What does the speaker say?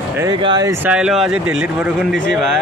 এই গাইজ, চাই লওঁ, আজি দিল্লীত বৰষুণ দিছে ভাই।